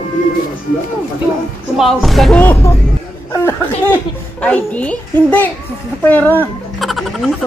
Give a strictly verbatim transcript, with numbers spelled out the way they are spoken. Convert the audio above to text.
Tumawag ka na. Oh, ang laki! I D? Hindi! Sa pera. Sa